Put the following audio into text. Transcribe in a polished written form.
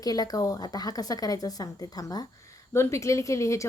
केला का हो? आता हा कसा करायचा सांगते, थांबा. दोन पिकलेली केली ह्याच्या.